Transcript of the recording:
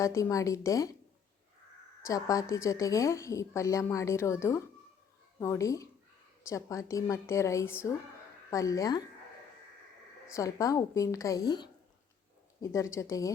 ಚಪಾತಿ ಮಾಡಿದ್ದೆ. ಚಪಾತಿ ಜೊತೆಗೆ ಈ ಪಲ್ಯ ಮಾಡಿರೋದು ನೋಡಿ. ಚಪಾತಿ ಮತ್ತು ರೈಸು, ಪಲ್ಯ, ಸ್ವಲ್ಪ ಉಪ್ಪಿನಕಾಯಿ ಇದರ ಜೊತೆಗೆ.